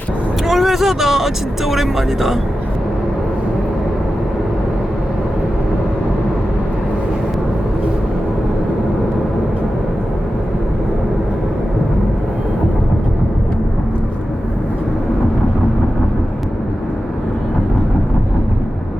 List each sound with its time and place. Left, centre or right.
0.4 s speech: centre